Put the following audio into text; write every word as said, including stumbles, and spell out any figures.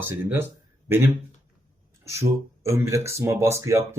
Bahsedeyim biraz. Benim şu ön bilek kısmıma baskı yaptığım